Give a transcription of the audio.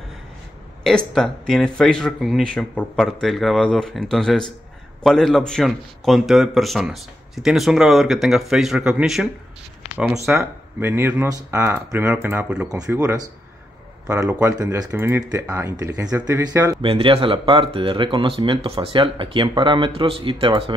Esta tiene face recognition por parte del grabador. Entonces, ¿cuál es la opción? Conteo de personas. Si tienes un grabador que tenga face recognition, vamos a venirnos a, primero que nada, pues lo configuras, para lo cual tendrías que venirte a inteligencia artificial. Vendrías a la parte de reconocimiento facial aquí en parámetros y te vas a